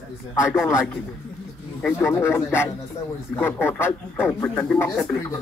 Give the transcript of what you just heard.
I don't like it. Nti ɔno ɔngyae because ɔtry sɛ ɔpretend ma public.